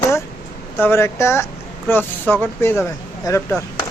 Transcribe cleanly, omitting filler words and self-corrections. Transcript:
তারপর একটা cross socket পেয়ে যাবেন, অ্যাডাপ্টার।